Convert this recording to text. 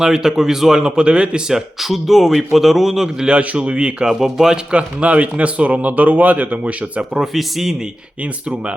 Навіть тако візуально подивитися, чудовий подарунок для чоловіка або батька, навіть не соромно дарувати, тому що це професійний інструмент.